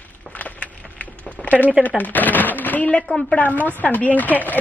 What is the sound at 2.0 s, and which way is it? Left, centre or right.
Speech, left.